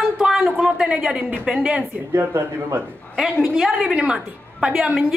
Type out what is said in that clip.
Kantu anu ku no tene dja di independensia? Mindjer tan dibi mati. Mindjer dibi di mati. Pabia mindjer